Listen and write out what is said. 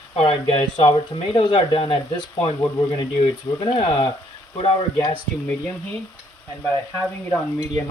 Alright guys, so our tomatoes are done. At this point, what we're going to do is we're going to put our gas to medium heat, and by having it on medium,